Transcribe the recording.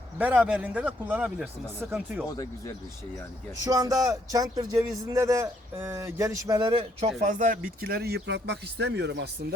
Beraberinde de kullanabilirsiniz. Sıkıntı yok. O da güzel bir şey yani gerçekten. Şu anda Chandler cevizinde de gelişmeleri çok fazla, bitkileri yıpratmak istemiyorum aslında.